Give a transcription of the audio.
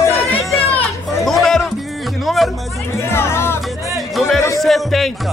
Número, que número? Número 70.